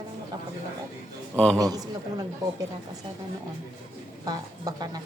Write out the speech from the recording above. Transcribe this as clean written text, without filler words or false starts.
Nang makapaglakad. Oho. Naisip na kung nag-opera ka sana noon, baka.